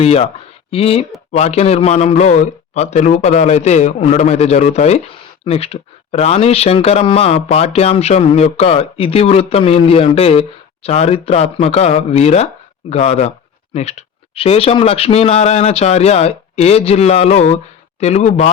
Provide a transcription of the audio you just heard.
క్రియ. ఈ వాక్య నిర్మాణంలో తెలుగు పదాలు అయితే ఉండడం అయితే జరుగుతాయి. నెక్స్ట్ రాణి శంకరమ్మ పాఠ్యాంశం యొక్క ఇతివృత్తం ఏంది అంటే చారిత్రాత్మక వీర గాథ. నెక్స్ట్ శేషం లక్ష్మీనారాయణాచార్య ఏ జిల్లాలో తెలుగు